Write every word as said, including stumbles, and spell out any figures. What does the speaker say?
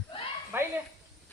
ಬೈಲಿ.